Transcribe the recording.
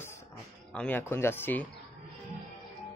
আমি এখন যাচ্ছি।